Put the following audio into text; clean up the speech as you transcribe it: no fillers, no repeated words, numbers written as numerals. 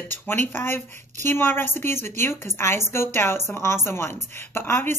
25 quinoa recipes with you because I scoped out some awesome ones. But obviously,